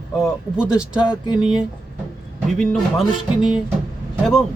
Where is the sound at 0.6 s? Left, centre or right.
Centre.